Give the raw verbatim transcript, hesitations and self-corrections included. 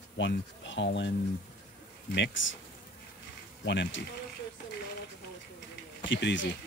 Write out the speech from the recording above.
One pollen mix, one empty. Keep it easy.